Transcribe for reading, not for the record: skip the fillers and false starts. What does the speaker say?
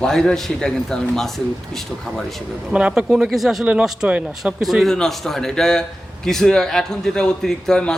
বাইরে হয়, সেটা কিন্তু আমি মাছের উৎকৃষ্ট খাবার হিসেবে ব্যবহার। মানে আপনার কোনো কিছু আসলে নষ্ট হয় না, সব কিছু নষ্ট হয় না। এটা কিছু এখন যেটা অতিরিক্ত হয়।